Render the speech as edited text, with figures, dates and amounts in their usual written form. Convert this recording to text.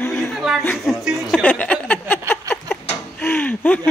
ข้างล่างซื้อเขียว